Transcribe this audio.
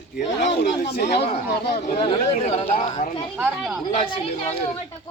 ஏதாவது ஒரு விஷயம் வரணும். உள்ளாட்சி நிர்வாகம் இருக்கு.